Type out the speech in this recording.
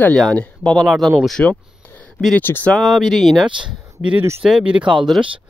Yani babalardan oluşuyor. Biri çıksa biri iner. Biri düşse biri kaldırır.